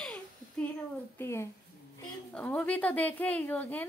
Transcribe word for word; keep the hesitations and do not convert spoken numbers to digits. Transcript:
तीन मूर्ति है, वो भी तो देखे ही होंगे।